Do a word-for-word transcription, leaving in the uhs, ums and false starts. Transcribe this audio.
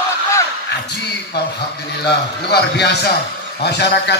Ajib, alhamdulillah, luar biasa masyarakat.